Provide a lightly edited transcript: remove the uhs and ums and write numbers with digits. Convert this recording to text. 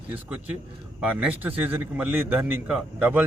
తీసుకొచ్చి ఆ నెక్స్ట్ సీజన్కి మళ్ళీ దాన్ని ఇంకా డబల్.